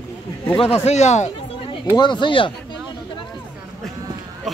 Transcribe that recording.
Busca esta silla. Busca esta silla.